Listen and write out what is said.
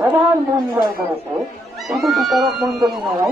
সবার মন জয় করেছে, শুধু বিচারক মন্ডলী নয়।